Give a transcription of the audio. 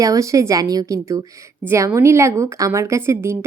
অবশ্যই জানিও কিন্তু। যেমনই লাগুক আমার কাছে দিনটা।